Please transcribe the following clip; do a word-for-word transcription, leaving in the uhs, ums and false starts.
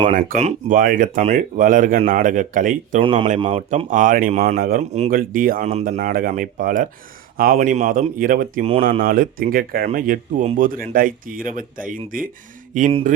வணக்கம். வாழ்க தமிழ், வளர்க நாடகக்கலை. திருவண்ணாமலை மாவட்டம் ஆரணி மாநகரம், உங்கள் டி ஆனந்த நாடக அமைப்பாளர். ஆவணி மாதம் இருபத்தி மூணாம் நாள் திங்கட்கிழமை, எட்டு ஒம்பது ரெண்டாயிரத்தி இருபத்தி ஐந்து இன்று.